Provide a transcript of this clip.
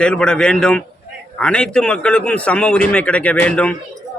செயல்பட வேண்டும். அனைத்து மக்களுக்கும் சம உரிமை கிடைக்க வேண்டும்.